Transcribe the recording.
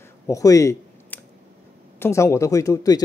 通常我都会对这。